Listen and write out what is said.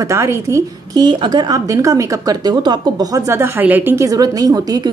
बता रही थी कि अगर आप दिन का मेकअप करते हो तो आपको बहुत ज़्यादा हाईलाइटिंग की ज़रूरत नहीं होती है।